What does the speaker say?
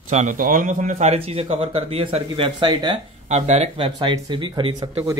चलो, तो ऑलमोस्ट हमने सारी चीजें कवर कर दी है। सर की वेबसाइट है, आप डायरेक्ट वेबसाइट से भी खरीद सकते हो, कोई।